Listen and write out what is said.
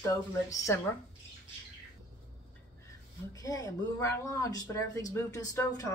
Stove and let it simmer. Okay, I'm moving right along. Just about everything's moved to the stove top.